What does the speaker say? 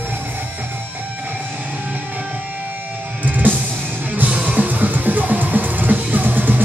(no speech)